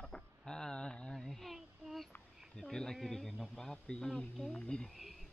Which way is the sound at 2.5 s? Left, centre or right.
Centre.